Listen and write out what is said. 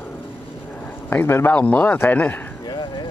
I think it's been about a month, hasn't it? Yeah, it has.